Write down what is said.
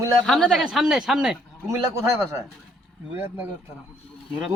সামনে দেখেন, সামনে সামনে। কুমিল্লা কোথায় বাসা? মুরাদনগর থানা।